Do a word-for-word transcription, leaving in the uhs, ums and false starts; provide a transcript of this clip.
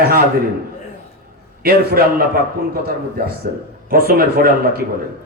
হাজিরিন, এরপরে আল্লাহ পাক কোন কথার মধ্যে আসছেন? কসমের পরে আল্লাহ কি বলেন?